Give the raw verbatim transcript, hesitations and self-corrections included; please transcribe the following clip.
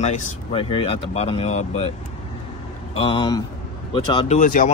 Nice right here at the bottom, y'all. But um, what y'all do is y'all